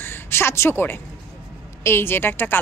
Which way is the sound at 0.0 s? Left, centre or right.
Left.